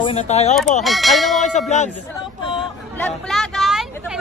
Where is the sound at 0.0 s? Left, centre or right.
Centre.